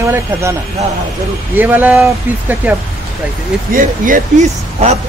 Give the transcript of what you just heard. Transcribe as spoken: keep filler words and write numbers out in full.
वाला खजाना। हाँ हाँ जरूर। ये वाला पीस का क्या प्राइस है? ये ये पीस आप।